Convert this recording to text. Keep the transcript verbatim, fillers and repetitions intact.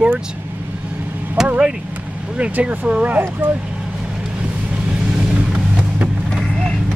Boards. Alrighty, we're gonna take her for a ride. Okay.